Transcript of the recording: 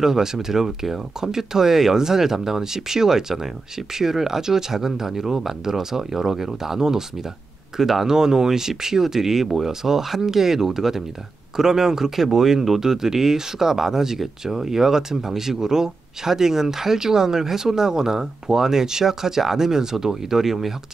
들어서 말씀을 드려볼게요. 컴퓨터의 연산을 담당하는 CPU가 있잖아요. CPU를 아주 작은 단위로 만들어서 여러 개로 나누어 놓습니다. 그 나누어 놓은 CPU들이 모여서 한 개의 노드가 됩니다. 그러면 그렇게 모인 노드들이 수가 많아지겠죠. 이와 같은 방식으로 sharding은 탈중앙을 훼손하거나 보안에 취약하지 않으면서도 이더리움의